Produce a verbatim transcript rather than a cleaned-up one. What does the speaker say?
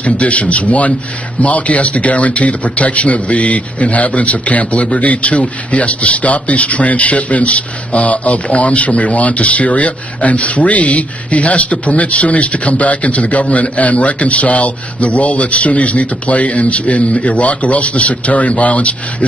Conditions. One, Maliki has to guarantee the protection of the inhabitants of Camp Liberty. Two, he has to stop these transshipments uh, of arms from Iran to Syria. And three, he has to permit Sunnis to come back into the government and reconcile the role that Sunnis need to play in, in Iraq, or else the sectarian violence is